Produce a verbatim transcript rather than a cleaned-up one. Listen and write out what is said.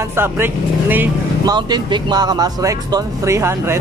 Sa brake ni Mountain Peak mga kamas, Rexton three hundred.